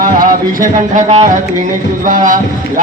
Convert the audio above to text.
विषकंठकाळ Trinetra.